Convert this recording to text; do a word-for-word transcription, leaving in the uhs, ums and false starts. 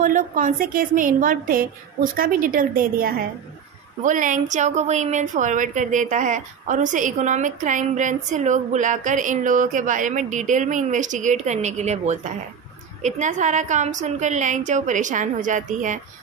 वो लोग कौन से केस में इन्वॉल्व थे उसका भी डिटेल्स दे दिया है। वो लैंग चाओ को वो ईमेल फॉरवर्ड कर देता है और उसे economic crime branch से लोग बुलाकर इन लोगों के बारे में डिटेल में इन्वेस्टिगेट करने के लिए बोलता है। इतना सारा काम सुनकर लैंग चाओ परेशान हो जाती है।